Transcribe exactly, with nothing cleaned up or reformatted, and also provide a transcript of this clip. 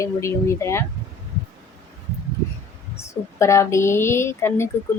முடியும் இதை. சூப்பராக அப்படியே கண்ணுக்கு.